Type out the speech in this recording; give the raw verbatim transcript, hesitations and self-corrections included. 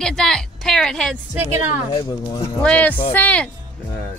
Get that parrot head, stick it on. Head with one. Listen. Uh,